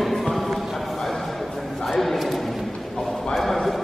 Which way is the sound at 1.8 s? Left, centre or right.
Centre.